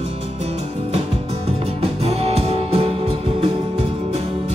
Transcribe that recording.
(no speech)